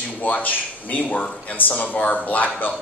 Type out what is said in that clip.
You watch me work and some of our black belt.